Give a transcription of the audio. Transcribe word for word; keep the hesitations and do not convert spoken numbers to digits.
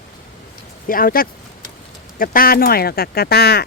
สิเอาจัก กระตาหน่อยแล้วก็กระตา